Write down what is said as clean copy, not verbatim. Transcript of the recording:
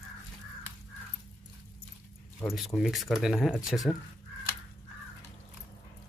और इसको मिक्स कर देना है अच्छे से।